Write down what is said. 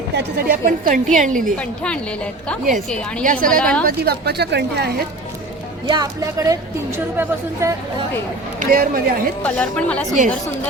त्याच्यासाठी आपण कंठी आणलेली आहे. कंठ्या आणलेल्या आहेत का? येस. ओके, आणि या सगळ्या गणपती बाप्पाच्या कंठ्या आहेत. या आपल्याकडे 300 रुपयापासूनच्या लेअरमध्ये आहेत. कलर पण मला सुंदर सुंदर.